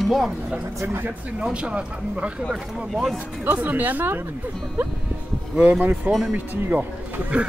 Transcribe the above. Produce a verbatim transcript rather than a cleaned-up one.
Morgen. Wenn ich jetzt den Launcher anmache, dann können wir morgen. Brauchst du noch mehr Namen? Äh, meine Frau nennt mich Tiger.